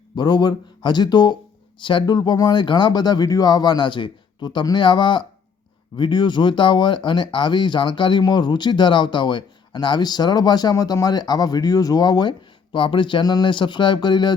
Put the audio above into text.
બરાબર? હજી તો શેડ્યુલ પ્રમાણે ઘણા બધા વિડીયો આવવાના છે. તો તમને આવા વિડીયો જોઈતા હોય અને આવી જાણકારીમાં રુચિ ધરાવતા હોય અને આવી સરળ ભાષામાં તમારે આવા વિડીયો જોવા હોય તો આપણી ચેનલને સબસ્ક્રાઈબ કરી લેજો.